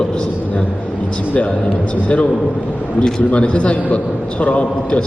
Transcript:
없이 그냥 이 침대 안이 마치 새로운 우리 둘만의 세상인 것처럼 느껴.